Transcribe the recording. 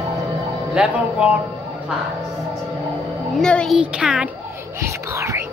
Level 1 passed. No, he can't. He's boring.